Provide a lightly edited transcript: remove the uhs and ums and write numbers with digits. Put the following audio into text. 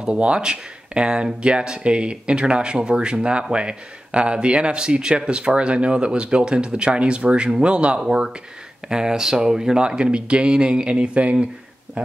The watch and get a international version that way. The NFC chip, as far as I know, that was built into the Chinese version will not work, so you're not going to be gaining anything.